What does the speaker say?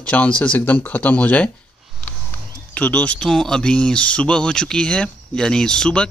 Chances एकदम ख़त्म हो जाए। तो दोस्तों अभी सुबह हो चुकी है, यानी सुबह।